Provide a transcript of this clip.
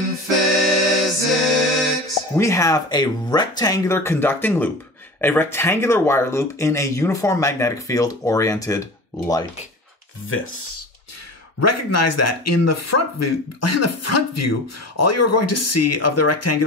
Physics. We have a rectangular conducting loop, a rectangular wire loop in a uniform magnetic field oriented like this. Recognize that in the front view, all you are going to see of the rectangular